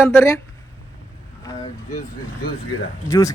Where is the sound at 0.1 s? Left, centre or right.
Centre.